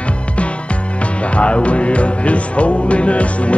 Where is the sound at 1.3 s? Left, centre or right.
Left.